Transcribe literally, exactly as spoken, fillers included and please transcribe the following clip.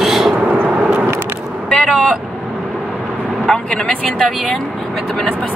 Pero aunque no me sienta bien, me tomé unas pastillas.